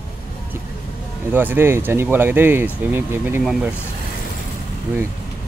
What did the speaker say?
Thik. Etu ase de, janibo lage de, family members. Ui.